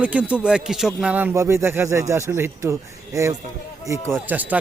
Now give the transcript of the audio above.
কিন্তু কৃষক নানানভাবেই দেখা যায় যে আসলে একটু চেষ্টা।